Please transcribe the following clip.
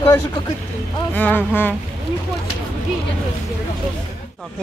Такая же, как и ты. Ага. Не хочет. Так,